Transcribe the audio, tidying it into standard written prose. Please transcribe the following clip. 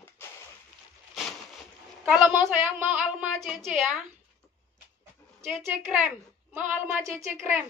Kalau mau sayang, mau Alma CC ya. CC krem. Mau Alma CC krem.